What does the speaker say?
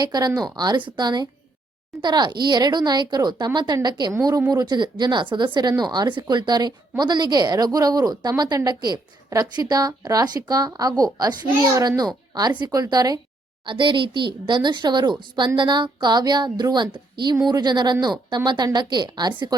ನಾಯಕರನ್ನು ಆರಿಸುತ್ತಾನೆ. ನಂತರ ಈ ಎರಡು ನಾಯಕರು ತಮ್ಮ ತಂಡಕ್ಕೆ ಮೂರು ಮೂರು ಜನ ಸದಸ್ಯರನ್ನು ಆರಿಸಿಕೊಳ್ತಾರೆ. ಮೊದಲಿಗೆ ರಘುರವರು ತಮ್ಮ ತಂಡಕ್ಕೆ ರಕ್ಷಿತಾ, ರಾಶಿಕಾ ಹಾಗೂ ಅಶ್ವಿನಿಯವರನ್ನು ಆರಿಸಿಕೊಳ್ತಾರೆ. ಅದೇ ರೀತಿ ಧನುಷ್ ರವರು ಸ್ಪಂದನ, ಕಾವ್ಯ, ಧ್ರುವಂತ್ ಈ ಮೂರು ಜನರನ್ನು ತಮ್ಮ ತಂಡಕ್ಕೆ ಆರಿಸಿಕೊಳ್ಳ.